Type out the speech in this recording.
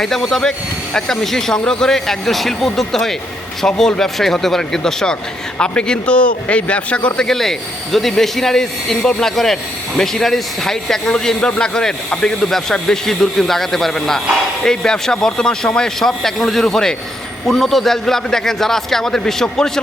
চাহিদা মোতাবেক একটা মেশিন সংগ্রহ করে একজন শিল্প উদ্যোক্তা হয়ে সফল ব্যবসায়ী হতে পারেন। কিন্তু দর্শক, আপনি কিন্তু এই ব্যবসা করতে গেলে যদি মেশিনারিজ ইনভলভ না করেন, machineries high technology involve না করেন, আপনি কিন্তু ব্যবসা বেশি দূর কিন্তু আগাতে পারবেন না। এই ব্যবসা বর্তমান সময়ে সব টেকনোলজির উপরে। উন্নত দেশগুলো আপনি দেখেন, যারা আজকে আমাদের বিশ্ব পরিচালনা।